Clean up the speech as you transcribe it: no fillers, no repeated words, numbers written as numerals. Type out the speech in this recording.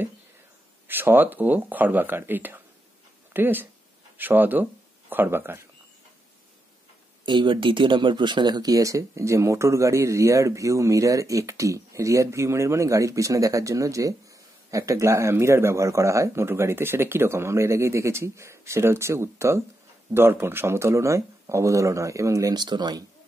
সৎ ও খর্বাকার, এইটা ঠিক আছে, সৎ ও খর্বাকার। এইবার দ্বিতীয় নম্বর প্রশ্ন দেখো কি আছে, যে মোটর গাড়ির rear view mirror একটি, rear view mirror মানে গাড়ির পিছনে দেখার জন্য যে একটা মিরর ব্যবহার করা হয় মোটর গাড়িতে, সেটা কিরকম আমরা এর আগেই দেখেছি, সেটা হচ্ছে উত্তল দর্পণ, সমতলও নয় অবতলও নয় এবং লেন্স তো নয়।